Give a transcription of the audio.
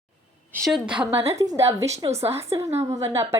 ಶುದ್ಧ ಮನದಿಂದ ವಿಷ್ಣು ಸಹಸ್ರನಾಮವನ್ನು.